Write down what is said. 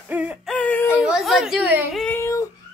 Hey, what's that doing?